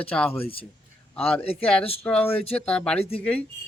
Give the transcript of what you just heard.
চাওয়া হয়েছে। আর একে অ্যারেস্ট করা হয়েছে তার বাড়ি থেকেই।